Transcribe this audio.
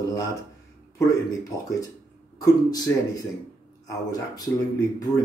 Lad, put it in my pocket, couldn't see anything. I was absolutely brimming.